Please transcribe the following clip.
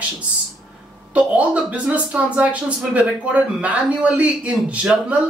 So all the business transactions will be recorded manually in journal.